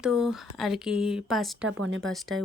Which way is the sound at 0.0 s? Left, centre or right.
Centre.